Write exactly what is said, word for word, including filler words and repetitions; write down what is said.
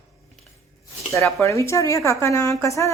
तर आपण विचारूया काकांना कसा.